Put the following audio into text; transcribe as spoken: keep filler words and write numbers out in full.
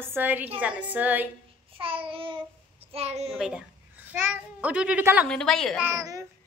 Ready जानोसै। नुबाय दा? उदु उदु गालांनोनो बायो।